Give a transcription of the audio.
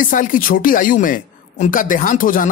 साल की छोटी आयु में उनका देहांत हो जाना।